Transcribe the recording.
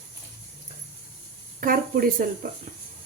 ಖಾರದ ಪುಡಿ ಸ್ವಲ್ಪ.